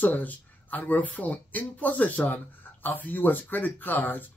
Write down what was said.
Searched and were found in possession of U.S. credit cards.